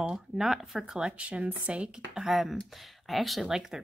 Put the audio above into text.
Not for collection's sake. I actually like their